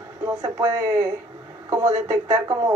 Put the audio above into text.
No se puede como detectar como.